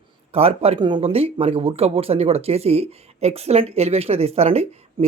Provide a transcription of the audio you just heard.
Car parking ఉంటుంది. మనకి would cupboards అన్నీ కూడా చేసి ఎక్సలెంట్ ఎలివేషన్ అయితే ఇస్తారండి.